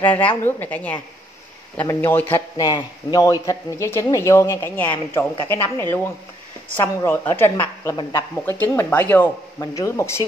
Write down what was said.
Ra ráo nước này cả nhà. Là mình nhồi thịt nè, nhồi thịt với trứng này vô nha cả nhà, mình trộn cả cái nấm này luôn. Xong rồi ở trên mặt là mình đập một cái trứng mình bỏ vô, mình rưới một xíu.